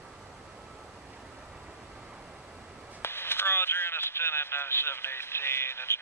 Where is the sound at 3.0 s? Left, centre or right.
Left.